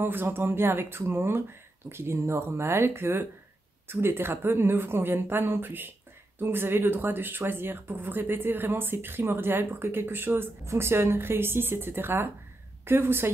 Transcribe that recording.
Vous entendre bien avec tout le monde, donc il est normal que tous les thérapeutes ne vous conviennent pas non plus. Donc vous avez le droit de choisir. Pour vous répéter, vraiment c'est primordial pour que quelque chose fonctionne, réussisse, etc. Que vous soyez